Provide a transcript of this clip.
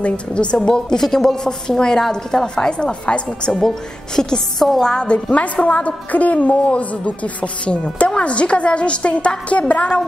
Dentro do seu bolo e fique um bolo fofinho, aerado. O que que ela faz? Ela faz com que o seu bolo fique solado, mais para um lado cremoso do que fofinho. Então as dicas é a gente tentar quebrar ao